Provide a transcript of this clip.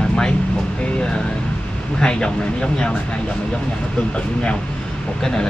Máy một cái hai dòng này nó giống nhau nè, hai dòng này giống nhau, nó tương tự với nhau. Một cái này là.